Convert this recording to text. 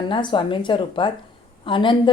स्वामींच्या रूपात आनंद.